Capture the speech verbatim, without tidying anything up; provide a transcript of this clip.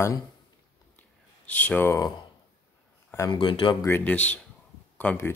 So I'm going to upgrade this computer.